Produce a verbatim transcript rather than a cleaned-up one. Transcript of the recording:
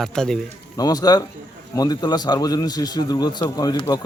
বার্তা দেবে। নমস্কার, মন্দিরতলা সার্বজনীন শ্রী শ্রী দুর্গোৎসব কমিটির পক্ষ।